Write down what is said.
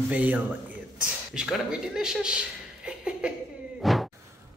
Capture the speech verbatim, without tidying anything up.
Unveil it. It's gonna be delicious.